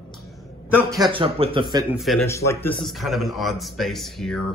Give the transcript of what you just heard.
They'll catch up with the fit and finish. Like, this is kind of an odd space here.